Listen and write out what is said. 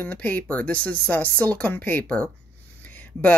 In the paper. This is silicone paper, but